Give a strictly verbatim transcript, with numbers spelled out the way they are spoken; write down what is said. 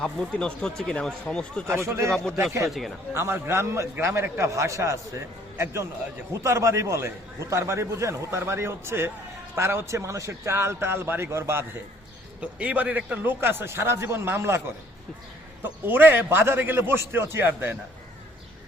ভাবমূর্তি নষ্ট হচ্ছে কিনা এবং সমস্ত চলচ্চিত্রের ভাবমূর্তি নষ্ট হচ্ছে কিনা? আমার গ্রাম গ্রামের একটা ভাষা আছে, একজন আহ, যে হুতার বাড়ি বলে, হুতার বাড়ি বুঝেন? হুতার বাড়ি হচ্ছে তারা হচ্ছে মানুষের চাল টাল বাড়ি ঘর বাঁধে। তো এই বাড়ির একটা লোক আছে সারা জীবন মামলা করে, তো ওরে বাজারে গেলে বসতেও চেয়ার দেয় না।